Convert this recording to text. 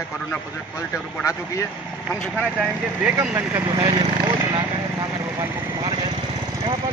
Corona positive report आ चुकी है। हम दिखाना चाहेंगे बेगमगंज का जो है ये ठोस इलाका है, सागर भोपाल मुख्य मार्ग है। यहाँ पर।